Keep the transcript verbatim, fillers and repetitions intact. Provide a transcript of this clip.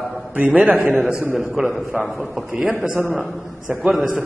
Primera generación de la Escuela de Frankfurt, porque ya empezaron a, ¿se acuerdan? Este